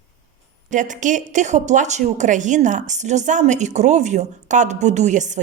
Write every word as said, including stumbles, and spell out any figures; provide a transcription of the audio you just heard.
Рядки «Тихо плаче Україна, сльозами і кров'ю кат будує свої.